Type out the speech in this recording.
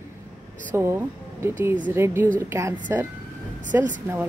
So it is reduced cancer cells in our.